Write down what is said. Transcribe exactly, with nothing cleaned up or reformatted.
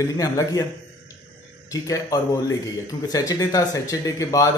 बिल्ली ने हमला किया, ठीक है, और वो ले गई है क्योंकि सैटरडे था। सैटरडे के बाद।